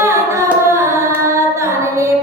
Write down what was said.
धावा ताणले.